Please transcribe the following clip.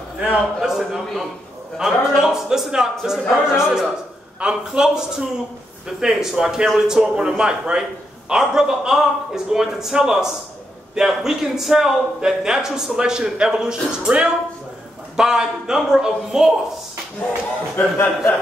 Now, listen, I'm close. Listen up, listen, brothers and sisters. I'm close to the thing, so I can't really talk on the mic, right? Our brother Ankh is going to tell us that we can tell that natural selection and evolution is real by the number of moths.